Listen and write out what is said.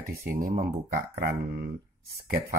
Di sini membuka keran gate.